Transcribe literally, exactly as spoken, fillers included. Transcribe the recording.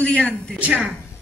Estudiantes.